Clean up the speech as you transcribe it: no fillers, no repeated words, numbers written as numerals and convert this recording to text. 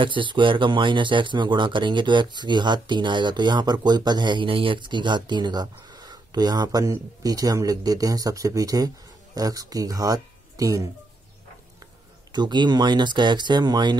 X square का minus x में गुणा करेंगे तो एक्स की घात 3 आएगा। तो यहाँ पर कोई पद है ही नहीं एक्स की घात 3 का, तो यहाँ पर पीछे हम लिख देते हैं सबसे पीछे एक्स की घात 3। चूंकि माइनस का एक्स है,